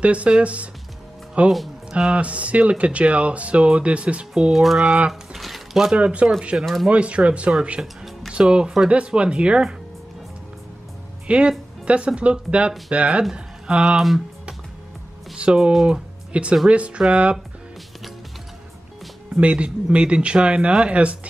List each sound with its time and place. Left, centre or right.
0.0 s speech: right
4.3 s speech: centre
5.3 s a sound: centre
5.9 s speech: right
6.6 s speech: centre
6.9 s speech: right
11.2 s speech: right
13.7 s speech: centre
15.3 s speech: right
15.9 s music: right
16.6 s speech: right
19.4 s speech: right